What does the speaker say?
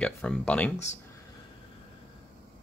Get from Bunnings.